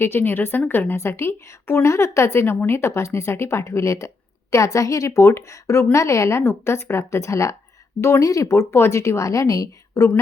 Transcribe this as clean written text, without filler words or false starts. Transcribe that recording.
निरसन करण्यासाठी पुन्हा रक्ताचे नमुने तपासणीसाठी पाठविलेत. त्याचाही रिपोर्ट रुग्णालयाला नुकताच प्राप्त झाला. दोन्ही रिपोर्ट पॉझिटिव्ह आल्याने.